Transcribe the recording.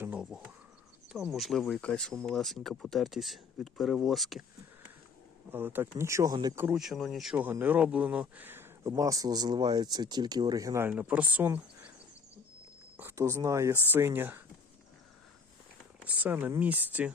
Нового. Там, можливо, якась малесенька потертість від перевозки. Але так нічого не кручено, нічого не роблено. Масло зливається тільки оригінальне Парсун. Хто знає, синє. Все на місці.